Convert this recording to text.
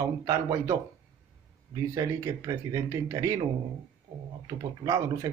A un tal Guaidó. Dice él que presidente interino o autopostulado, no sé.